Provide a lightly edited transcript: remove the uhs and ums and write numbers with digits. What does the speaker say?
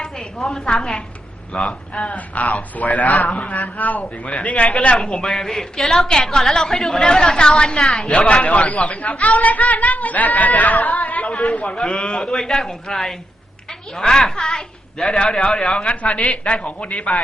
สิเพราะว่ามันซ้ำไง เหรอ เออ อ้าวสวยแล้ว อ้าวงานเข้า จริงปะเนี่ย นี่ไงก็แรกของผมไปไงพี่ เดี๋ยวเราแกะก่อนแล้วเราค่อยดูก็ได้ว่าเราจะเอาอันไหน เดี๋ยวก่อนเดี๋ยวก่อน ดีกว่าไหมครับ เอาเลยค่ะนั่งเลยค่ะ แลกกันเดี๋ยว เราดูก่อนว่าของตัวเองได้ของใคร อันนี้ของใคร เดี๋ยวเดี๋ยวเดี๋ยวเดี๋ยวงั้นชานี้ได้ของคนนี้ไป